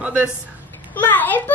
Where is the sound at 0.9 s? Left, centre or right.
Left.